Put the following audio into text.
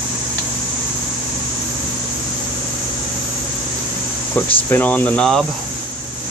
Quick spin on the knob.